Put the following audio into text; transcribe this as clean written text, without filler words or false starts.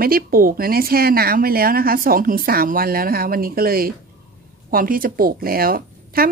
ไม่ได้ปลูกนะเนี่ยแช่น้ำไว้แล้วนะคะ 2-3 วันแล้วนะคะ วันนี้ก็เลย พร้อมที่จะปลูกแล้ว ถ้า